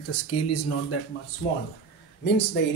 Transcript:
The scale is not that much small, means the